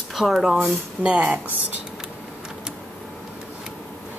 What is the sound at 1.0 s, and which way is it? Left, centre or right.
Speech, right.